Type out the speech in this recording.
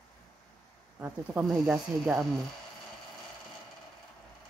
Matuto ka mahiga sa higaan mo.